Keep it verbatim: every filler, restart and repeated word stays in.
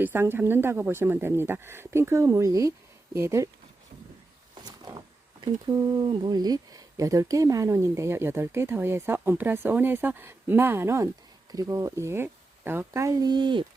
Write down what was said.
이상 잡는다고 보시면 됩니다. 핑크 몰리 얘들 핑크 몰리 여덟 개 만 원인데요. 여덟 개 더해서 원 플러스 원에서 만 원. 그리고 얘 떡갈잎.